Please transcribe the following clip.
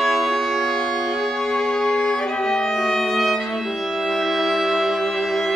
(no speech)